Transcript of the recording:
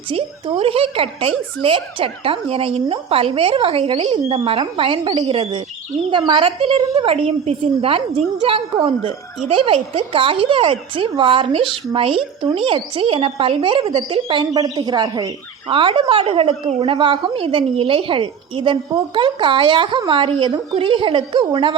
தூரிகை கட்டை, ஸ்லேட் சட்டம் என இன்னும் பல்வேறு வகைகளில் இந்த மரம் பயன்படுகிறது. இந்த மரத்திலிருந்து வடியும் பிசின்தான் ஜிங்ஜாங் கோந்து. இதை வைத்து காகித அச்சு, வார்னிஷ், my, துணி அச்சு என பல்வேறு விதத்தில் பயன்படுத்துகிறார்கள். ஆடு மாடுகளுக்கு உணவாகும் இதன் இலைகள். இதன் பூக்கள் காயாக மாறியதும் குருவிகளுக்கு உணவாக.